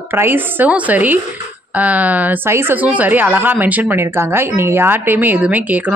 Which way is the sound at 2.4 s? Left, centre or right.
Right.